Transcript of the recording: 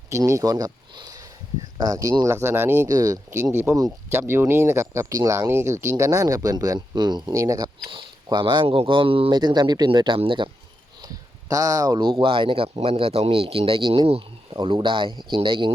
กิ่งนี้ก่อนครับ กิ่งลักษณะนี้คือกิ่งที่ผมจับอยู่นี้นะครับกับกิ่งหลางนี้คือกิ่งกระน่านครับเพื่อนๆนี่นะครับ ความอ้างของก็ไม่ถึงทำที่เป็นโดยตำนะครับ ถ้าเอาลูกวายนะครับมันก็ต้องมีกิ่งใดกิ่งหนึ่งเอาลูกได้กิ่งใดกิ่ง